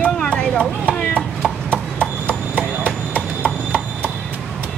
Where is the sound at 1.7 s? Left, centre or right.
Left.